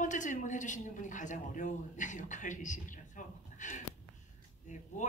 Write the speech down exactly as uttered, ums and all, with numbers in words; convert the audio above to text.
번째 질문 해주시는 분이 가장 어려운 역할이시라서 네, 뭐.